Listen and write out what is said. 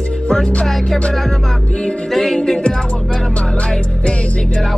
First class, kept it out of my beef. They ain't think that I would better my life. They ain't think that I